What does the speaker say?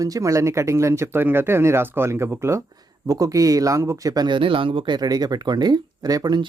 నుంచి మళ్ళీ అన్ని కటింగ్లు అని చెప్తాను కాబట్టి అన్నీ రాసుకోవాలి. ఇంకా బుక్కి లాంగ్ బుక్ చెప్పాను కదండి, లాంగ్ బుక్ రెడీగా పెట్టుకోండి. రేపటి నుంచి.